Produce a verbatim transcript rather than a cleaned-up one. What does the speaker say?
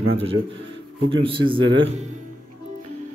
Ercüment Hoca. Bugün sizlere